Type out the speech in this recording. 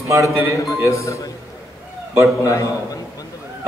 ಮಾಡ್ತೀವಿ, S, but ನಾನು.